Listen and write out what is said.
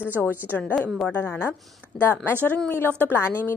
ചോദിച്ചിട്ടുണ്ട്, ഇമ്പോർട്ടന്റ് ആണ്. The measuring wheel of the planimeter.